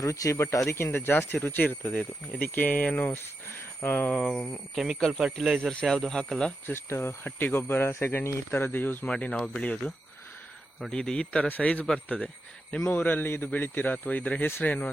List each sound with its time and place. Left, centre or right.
0.0 s speech: left
0.7 s speech: left
4.2 s speech: centre
5.8 s speech: centre
6.9 s speech: left
7.3 s speech: left
9.0 s speech: centre
10.9 s speech: centre
11.4 s speech: left